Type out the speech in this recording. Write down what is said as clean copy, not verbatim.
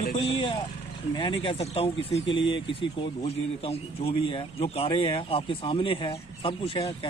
देखो, ये मैं नहीं कह सकता हूँ किसी के लिए, किसी को दोष दे देता हूँ। जो भी है, जो कार्य है, आपके सामने है, सब कुछ है।